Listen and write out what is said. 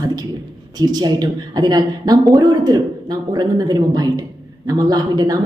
സാധിക്കുകയുള്ളൂ. തീർച്ചയായിട്ടും. അതിനാൽ നാം ഓരോരുത്തരും നാം ഉറങ്ങുന്നതിന് മുമ്പായിട്ട് നാം അള്ളാഹുവിന്റെ നാമ